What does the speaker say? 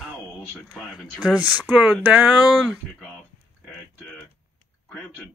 Owls at 5-3. Just scroll down. Kickoff at Crampton.